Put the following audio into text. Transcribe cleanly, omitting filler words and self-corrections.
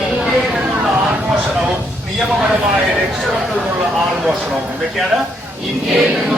ഇന്ത്യയിൽ നിന്നുള്ള ആൾമോഷണവും നിയമപരമായ രക്ഷകർത്തൃത്വമുള്ള ആൾമോഷണവും. എന്തൊക്കെയാണ്? ഇന്ത്യയിൽ നിന്നുള്ള